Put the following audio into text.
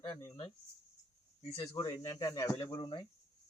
అన్ని ఉన్నాయి. పీసెస్ కూడా ఎన్ని అంటే అన్ని అవైలబుల్ ఉన్నాయి.